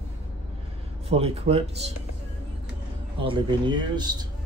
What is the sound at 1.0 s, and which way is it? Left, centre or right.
Speech, centre.